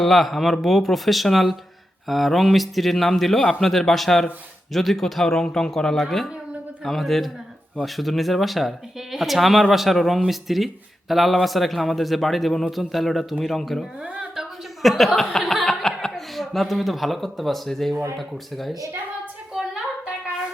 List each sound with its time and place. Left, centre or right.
0.0 s a man's voice: centre
14.0 s a sound: centre
14.8 s a man's voice: centre